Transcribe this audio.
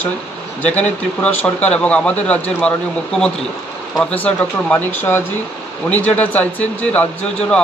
যেখানে ত্রিপুরা সরকার এবং আমাদের রাজ্যের মাননীয় মুখ্যমন্ত্রী প্রফেসর ডক্টর মানিক সাহাজি উনি যেটা চাইছেন যে রাজ্য যেন।